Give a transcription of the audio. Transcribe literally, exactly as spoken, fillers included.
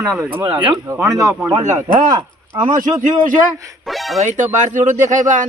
એમ? પાણી લાવો, પાણી. પાણી લાવો. હા, આમાં શું થયું છે? હવે એ તો બહાર થોડું દેખાય બા.